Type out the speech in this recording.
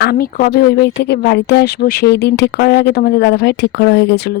আমি কবে ওই বাড়ি থেকে বাড়িতে আসবো সেই দিন ঠিক করার আগে তোমাদের দাদাভাই ঠিক করা হয়ে গেছিলো।